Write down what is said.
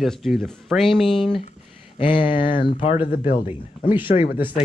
Just do the framing and part of the building. Let me show you what this thing